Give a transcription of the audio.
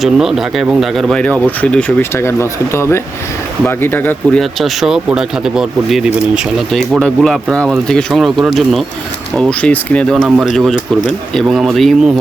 জন্য ঢাকা এবং ঢাকার বাইরে অবশ্যই 220 টাকা অ্যাডভান্স করতে হবে। বাকি টাকা কুরিয়ার চার্জ সহ প্রোডাক্ট হাতে পাওয়ার পর দিয়ে দিবেন ইনশাল্লাহ। তো এই প্রোডাক্টগুলো আপনারা আমাদের থেকে সংগ্রহ করার জন্য অবশ্যই স্ক্রিনে দেওয়া নাম্বারে যোগাযোগ করবেন এবং আমাদের ইমো।